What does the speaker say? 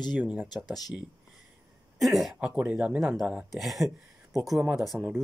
自由になっちゃったし、あ、これダメなんだなって。僕はまだそのル